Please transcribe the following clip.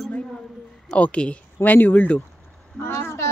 Okay, when you will do?